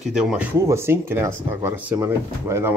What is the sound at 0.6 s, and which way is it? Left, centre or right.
Speech, right.